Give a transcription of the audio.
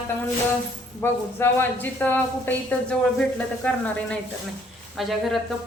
आता म्हणलं बघू, जवळ जिथं कुठं इथं जवळ भेटलं तर करणार आहे, नाही तर नाही. माझ्या घरात.